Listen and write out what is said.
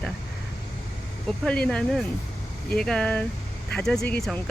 오팔리나는 얘가 다져지기 전까지.